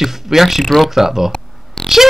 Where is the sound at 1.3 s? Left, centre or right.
Left.